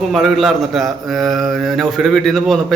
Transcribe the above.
ഉമ്മയുടെ വീട്ടിലായിരുന്നിട്ടാ. നൗഫിയുടെ വീട്ടിൽ നിന്ന് പോന്നപ്പോൾ.